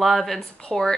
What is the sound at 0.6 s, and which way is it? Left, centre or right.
Speech, centre.